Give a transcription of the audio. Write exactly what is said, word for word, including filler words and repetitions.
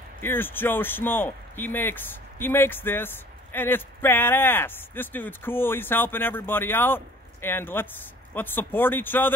Here's Joe Schmo. He makes he makes this, and it's badass. This dude's cool. He's helping everybody out, and let's let's support each other.